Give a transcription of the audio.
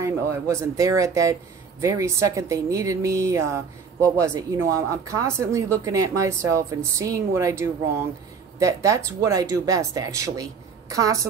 Oh, I wasn't there at that very second they needed me. What was it? You know, I'm constantly looking at myself and seeing what I do wrong. That's what I do best, actually. Constantly.